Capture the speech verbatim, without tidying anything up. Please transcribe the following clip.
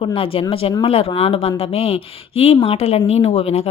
జన్మ జన్మల రుణానుబంధమే. ఈ మాటలన్నీ నువ్వు వినగ.